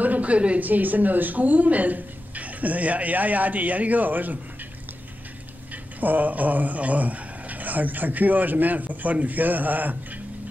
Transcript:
Du kørte til sådan noget skue med? Ja, det gør jeg også. Og jeg kører også med for den fjerde her.